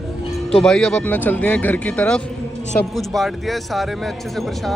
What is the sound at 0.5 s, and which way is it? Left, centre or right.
Speech, centre.